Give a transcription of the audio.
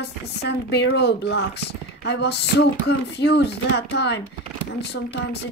Sent be Roblox. I was so confused that time, and sometimes it.